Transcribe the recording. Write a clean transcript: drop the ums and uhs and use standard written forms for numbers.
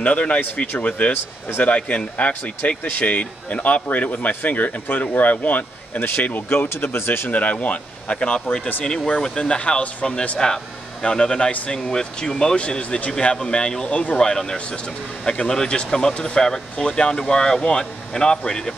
Another nice feature with this is that I can actually take the shade and operate it with my finger and put it where I want, and the shade will go to the position that I want. I can operate this anywhere within the house from this app. Now, another nice thing with QMotion is that you can have a manual override on their systems. I can literally just come up to the fabric, pull it down to where I want, and operate it.